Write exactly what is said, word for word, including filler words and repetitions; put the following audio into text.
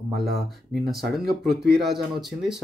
మళ్ళా నిన్న సడన్గా పృథ్వీరాజ్ అని వచ్చింది.